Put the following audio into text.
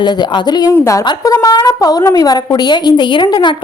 நல்லது. அதுலயும் இந்த அற்புதமான பௌர்ணமி வரக்கூடிய இந்த 2 நாட்கள்.